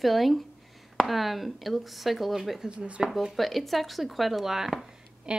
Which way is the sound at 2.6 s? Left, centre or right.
Right.